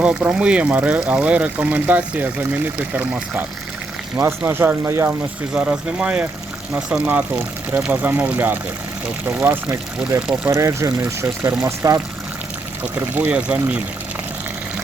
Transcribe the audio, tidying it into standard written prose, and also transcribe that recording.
Промиємо, але рекомендація замінити термостат. У нас, на жаль, наявності зараз немає на сонату, треба замовляти. Тобто власник буде попереджений, що термостат потребує заміни.